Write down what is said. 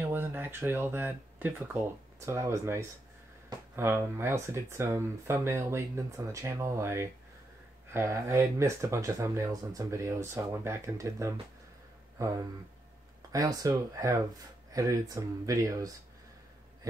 It wasn't actually all that difficult, so that was nice. I also did some thumbnail maintenance on the channel. I had missed a bunch of thumbnails on some videos, so I went back and did them. I also have edited some videos.